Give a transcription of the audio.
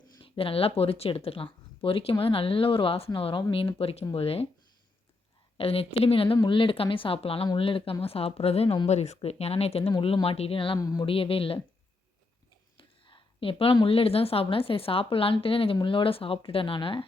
இதை நல்லா பொரித்து எடுத்துக்கலாம். பொரிக்கும் போது நல்ல ஒரு வாசனை வரும் மீன் பொரிக்கும் போது. அது நெத்திலி மீன் வந்து முள் எடுக்காமே சாப்பிட்லாம். ஆனால் முள் எடுக்காமல் சாப்பிட்றது ரொம்ப ரிஸ்க்கு. ஏன்னா நேற்று வந்து முள் மாட்டிக்கிட்டு நல்லா முடியவே இல்லை. எப்போல்லாம் முள் எடுத்து தான் சாப்பிடுவேன். சரி சாப்பிட்லான்ட்டு நேற்று முள்ளோடு சாப்பிட்டுட்டேன் நான்.